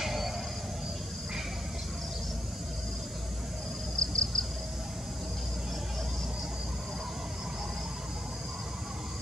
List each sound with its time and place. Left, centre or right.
0.0 s train: centre
3.9 s cricket: left